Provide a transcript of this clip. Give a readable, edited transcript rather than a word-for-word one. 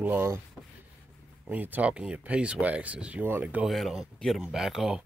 On when you're talking your paste waxes, you want to go ahead and get them back off.